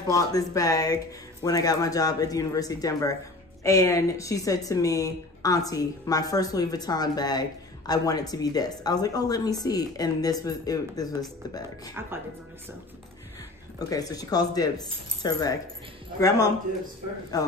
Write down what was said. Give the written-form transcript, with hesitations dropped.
Bought this bag when I got my job at the University of Denver. And she said to me, Auntie, my first Louis Vuitton bag, I want it to be this. I was like, oh, let me see. And this was the bag. I called dibs on it, so. Okay, so she calls dibs. It's her bag. Grandma. Dibs first. Oh.